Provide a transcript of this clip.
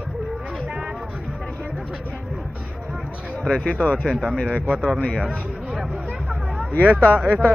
380, mire, de 4 hornillas. Y esta.